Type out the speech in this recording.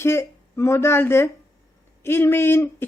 Modelde ilmeğin.